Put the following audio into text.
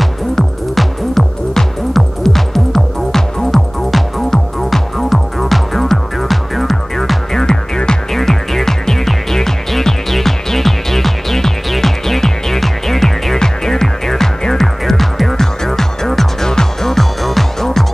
(no speech)